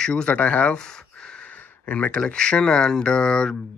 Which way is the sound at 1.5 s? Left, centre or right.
Left.